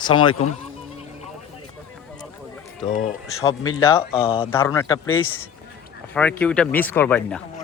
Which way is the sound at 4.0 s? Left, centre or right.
Centre.